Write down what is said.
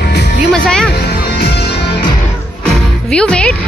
View मजा आया? View wait.